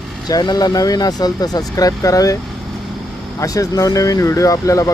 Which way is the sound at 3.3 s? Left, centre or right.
Left.